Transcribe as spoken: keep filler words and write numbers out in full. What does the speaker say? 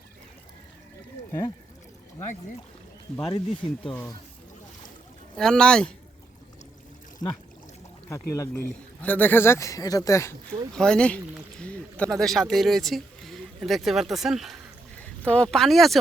হ্যাঁ, বাড়ি দিছিন তো। এখন নাই। না, থাকলে লাগলো। তো দেখা যাক, এটাতে হয়নি। তো আপনাদের সাথেই রয়েছি, দেখতে পারতেছেন। তো পানি আছে।